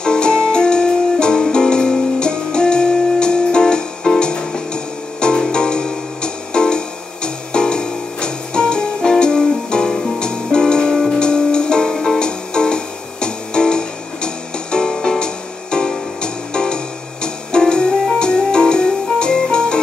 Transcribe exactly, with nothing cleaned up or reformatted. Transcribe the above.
(no speech)